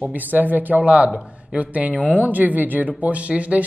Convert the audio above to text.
Observe aqui ao lado, eu tenho 1 dividido por x